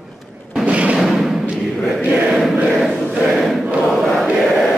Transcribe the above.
Y retiemble en su centro la tierra.